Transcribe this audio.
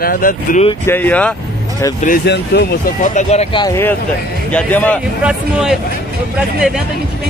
Nada truque aí, ó. Representou, moço. Só falta agora a carreta. Já tem uma. O próximo evento a gente vem.